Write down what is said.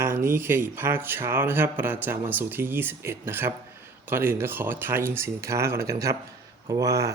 างนิเคอิภาคเช้านะครับ ประจำวันศุกร์ที่ 21 นะครับ ก่อนอื่นก็ขอ tie-in สินค้าก่อนแล้วกันครับ เพราะว่า